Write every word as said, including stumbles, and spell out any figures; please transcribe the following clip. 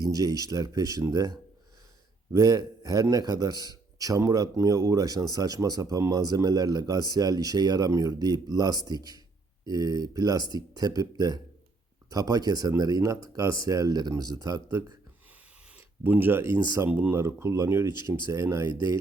İnce işler peşinde ve her ne kadar çamur atmaya uğraşan saçma sapan malzemelerle gaz siyal işe yaramıyor deyip lastik, e, plastik tepip de tapa kesenlere inat gaz siyallerimizi taktık. Bunca insan bunları kullanıyor. Hiç kimse enayi değil.